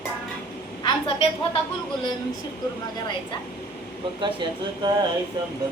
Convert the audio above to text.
आमचा बेत होता गुलगुलन शिरकुर्मा करायचा. पण कशाचं काय समजा.